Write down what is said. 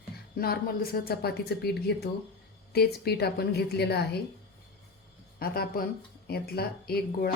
Normal जसं चपातीचं पीठ घेतो तेच पीठ आपण घेतलेलं आहे. आता आपण यातला एक गोळा.